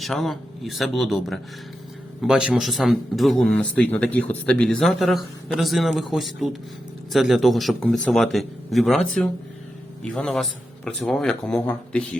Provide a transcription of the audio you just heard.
І все було добре. Бачимо, що сам двигун у нас стоїть на таких от стабілізаторах резинових ось тут. Це для того, щоб компенсувати вібрацію, і воно у вас працювало якомога тихіше.